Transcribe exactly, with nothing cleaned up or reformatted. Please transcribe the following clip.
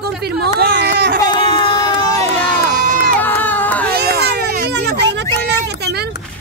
Confirmó. Dígalo, dígalo, que yo no tengo nada que temer.